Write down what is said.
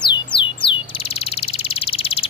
(no speech)